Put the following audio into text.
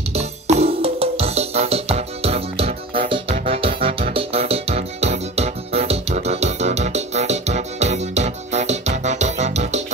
(no speech)